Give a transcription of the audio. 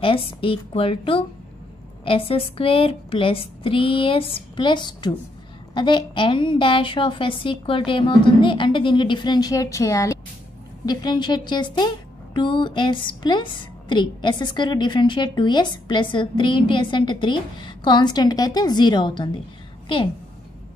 S equal to s square plus 3s plus 2. అదే N dash of s equal to ఏమవుతుంది అంటే దీనికి differentiate చేయాలి. డిఫరెన్షియేట్ చేస్తే 2s plus 3, s square differentiate 2s plus 3 into s అంటే 3, కాన్స్టెంట్కి అయితే 0 అవుతుంది. ఓకే.